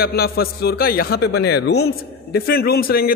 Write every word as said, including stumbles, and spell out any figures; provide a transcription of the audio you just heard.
अपना first floor का, यहाँ पे बने हैं rooms, different rooms रहेंगे।